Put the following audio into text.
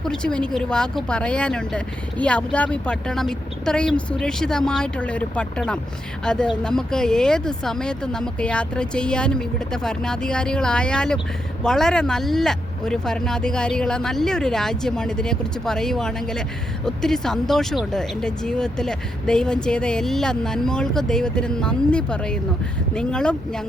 കുറിച്ചും എനിക്കൊരു വാക്ക് പറയാനുണ്ട്. ഈ അബുദാബി പട്ടണം ഇത്രയും സുരക്ഷിതമായിട്ടുള്ള ഒരു പട്ടണം. അത് നമുക്ക് ഏത് സമയത്തും നമുക്ക് യാത്ര ചെയ്യാനും ഇവിടുത്തെ ഭരണാധികാരികളായാലും വളരെ നല്ല ഒരു ഭരണാധികാരികളാണ്, നല്ലൊരു രാജ്യമാണ്. ഇതിനെക്കുറിച്ച് പറയുവാണെങ്കിൽ ഒത്തിരി സന്തോഷമുണ്ട്. എന്റെ ജീവിതത്തിൽ ദൈവം ചെയ്ത എല്ലാ നന്മകൾക്കും ദൈവത്തിന് നന്ദി പറയുന്നു. നിങ്ങളും.